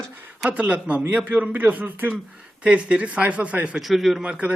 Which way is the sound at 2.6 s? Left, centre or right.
Centre.